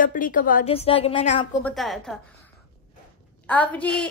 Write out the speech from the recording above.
चपली कबाब जिस तरह के मैंने आपको बताया था। अब जी।